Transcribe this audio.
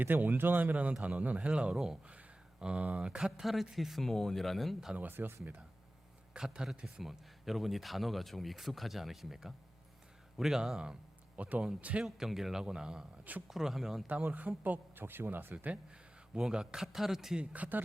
이때 온전함이라는 단어는 헬라어로 카타르티스몬이라는 단어가 쓰였습니다. 카타르티스몬. 여러분, 이 단어가 조금 익숙하지 않으십니까? 우리가 어떤 체육 경기를 하거나 축구를 하면 땀을 흠뻑 적시고 났을 때 무언가 카타르시스가